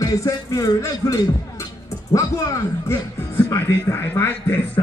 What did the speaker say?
St. Mary, Left. What go on? Yeah. Somebody die, Manchester.